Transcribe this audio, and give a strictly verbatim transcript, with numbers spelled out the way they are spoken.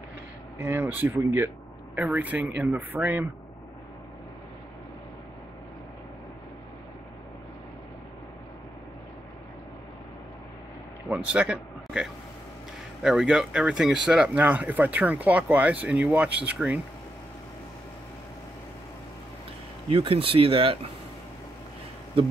And let's see if we can get everything in the frame. One second. Okay. There we go. Everything is set up. Now, if I turn clockwise and you watch the screen, you can see that the